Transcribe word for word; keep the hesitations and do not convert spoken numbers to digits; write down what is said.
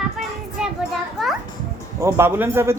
যাবো দেখো। ও বাবুল্যান্ড যাবে।